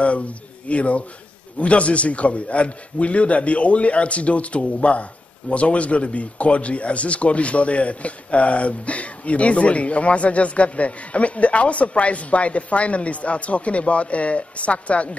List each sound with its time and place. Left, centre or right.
0.7 s speech: left